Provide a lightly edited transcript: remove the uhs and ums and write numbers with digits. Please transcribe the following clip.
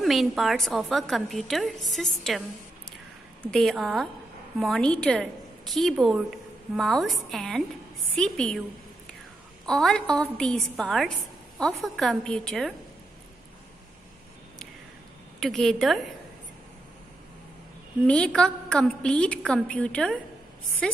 Main parts of a computer system. They are monitor, keyboard, mouse and CPU. All of these parts of a computer together make a complete computer system.